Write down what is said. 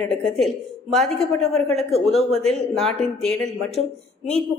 நிலநடுக்கத்தில் பாதிக்கப்பட்டவர்களுக்கு உதவுவதில் நாட்டின் தேடல் மற்றும் மீட்பு.